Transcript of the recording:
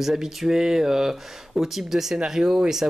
habituer au type de scénario et ça.